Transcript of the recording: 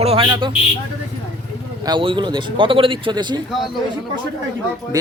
বড় হয় না তো? হ্যাঁ, ওইগুলো দেশি। কত করে দিচ্ছ দেশি?